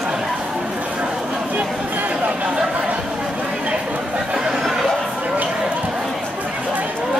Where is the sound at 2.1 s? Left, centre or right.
Right.